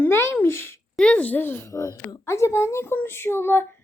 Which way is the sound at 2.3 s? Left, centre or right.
Left.